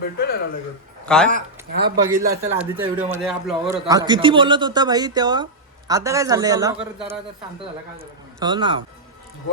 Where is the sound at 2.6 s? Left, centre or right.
Centre.